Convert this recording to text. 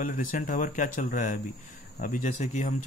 Recent खबर क्या चल रहा है अभी जैसे कि हम।